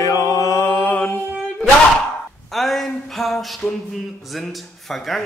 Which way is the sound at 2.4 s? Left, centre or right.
Centre.